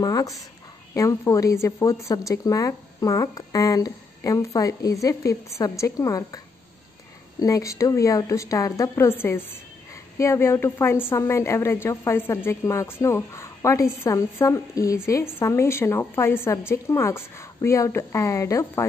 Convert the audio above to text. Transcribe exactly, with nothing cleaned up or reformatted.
Marks, M four is a fourth subject mark, mark and M five is a fifth subject mark. Next we have to start the process. Here we have to find sum and average of five subject marks. No, what is sum? Sum is a summation of five subject marks. We have to add five.